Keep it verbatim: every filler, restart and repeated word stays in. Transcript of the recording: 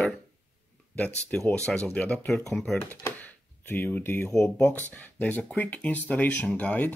That's the whole size of the adapter compared to the whole box. There's a quick installation guide.